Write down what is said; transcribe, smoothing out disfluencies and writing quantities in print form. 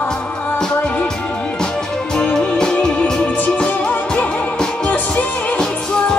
你一个心。